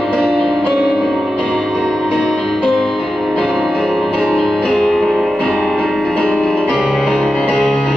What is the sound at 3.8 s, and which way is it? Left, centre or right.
Music, centre.